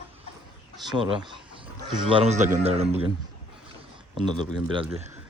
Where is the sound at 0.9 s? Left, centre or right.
Centre.